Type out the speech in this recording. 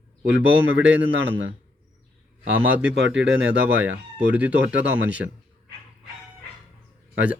ഉത്ഭവം എവിടെ നിന്നാണെന്ന് ആം ആദ്മി പാർട്ടിയുടെ നേതാവായ പൊരുതി തോറ്റതാ മനുഷ്യൻ.